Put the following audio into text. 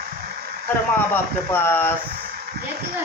अरे माँ बाप के पास। या की.